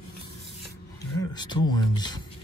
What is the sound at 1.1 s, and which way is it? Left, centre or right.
Speech, centre.